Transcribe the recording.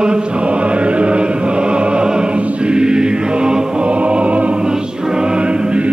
Tide advancing upon the stranded.